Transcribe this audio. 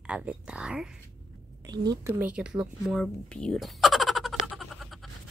Avatar. I need to make it look more beautiful.